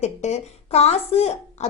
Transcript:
8. காசு.